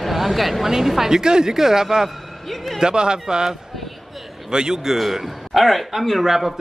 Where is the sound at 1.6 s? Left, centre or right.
Centre.